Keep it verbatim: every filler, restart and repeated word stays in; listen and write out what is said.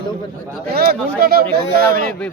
এ ঘন্টাটা।